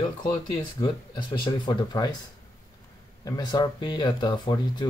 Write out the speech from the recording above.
Build quality is good, especially for the price. MSRP at 42.